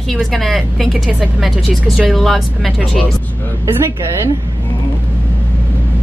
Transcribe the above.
He was gonna think it tastes like pimento cheese because Joey loves pimento cheese. Isn't it good? Mm-hmm.